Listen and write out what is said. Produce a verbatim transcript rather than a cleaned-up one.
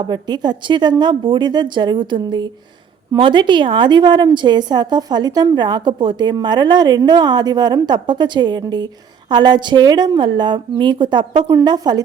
కాబట్టి ఖచ్చితంగా బూడిద జరుగుతుంది. మొదటి ఆదివారం చేశాక ఫలితం రాకపోతే మరలా రెండో ఆదివారం తప్పక చేయండి. అలా చేయడం వల్ల మీకు తప్పకుండా ఫలితం.